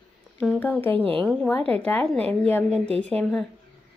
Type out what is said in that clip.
Có một cây nhãn quá trời trái này, em dơm cho anh chị xem ha.